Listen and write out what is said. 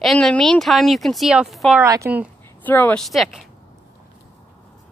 In the meantime, you can see how far I can throw a stick.